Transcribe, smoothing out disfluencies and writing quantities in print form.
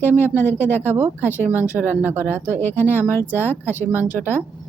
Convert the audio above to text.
আমি আপনাদেরকে দেখাবো খাসির মাংস রান্না করা। তো এখানে আমার যা খাসির মাংসটা